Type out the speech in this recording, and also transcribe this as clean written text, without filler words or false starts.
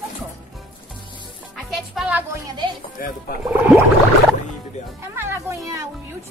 Aqui é tipo a lagoinha deles? É, do pato. É uma lagoinha humilde.